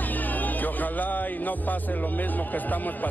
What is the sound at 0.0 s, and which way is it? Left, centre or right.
Music, left.